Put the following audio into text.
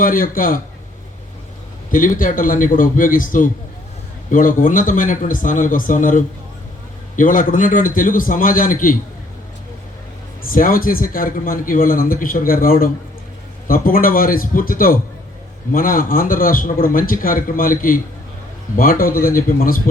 వారి యొక్క తెలివితేటలన్నీ కూడా ఉపయోగిస్తూ ఇవాళ ఒక ఉన్నతమైనటువంటి స్థానాలకు వస్తూ ఉన్నారు. ఇవాళ అక్కడ ఉన్నటువంటి తెలుగు సమాజానికి సేవ చేసే కార్యక్రమానికి ఇవాళ నందకిషోర్ గారు రావడం, తప్పకుండా వారి స్ఫూర్తితో మన ఆంధ్ర రాష్ట్రంలో కూడా మంచి కార్యక్రమాలకి బాట అవుతుందని చెప్పి మనస్ఫూర్తి.